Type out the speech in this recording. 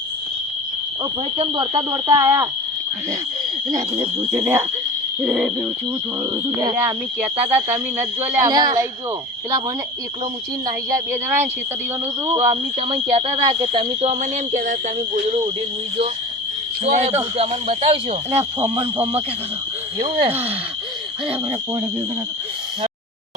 ઓ ભાઈ, કેમ દોડતા દોડતા આયા? અલે પેલે ભૂત લે, એ પેલું ચેવું ધોળું હતું લે. એટલે અમે કહેતા હતા તમે નથી જો લે, અમને લઈ જો. પેલા મને એકલો મૂકીને નાહી જાય, બે જણા છેતર દીવાનું હતું. તો અમે તમને કહેતા હતા કે તમે તો અમને એમ કહેતા હતા, તમે ગોદડું ઉઢીને હુઈ જો. તો હવે ભૂત અમને બતાવશો? અલે ફોર્મમાં કહેતો હતો. એવું હે? અરે મને પોણે બી બનાતો.